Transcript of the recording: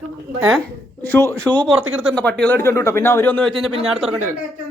Shoe പുറത്തേക്ക് എടുത്തിട്ടുണ്ട്, പട്ടികൾ എടുത്തോണ്ട് കേട്ടോ. പിന്നെ അവർ വന്ന് വെച്ച് കഴിഞ്ഞാൽ പിന്നെ ഞാൻ തുറക്കേണ്ടി വരും.